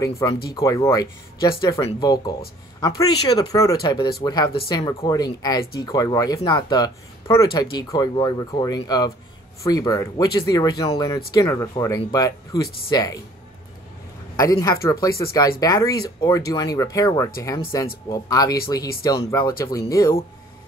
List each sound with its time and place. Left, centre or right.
0.0 s speech: centre
14.3 s speech: centre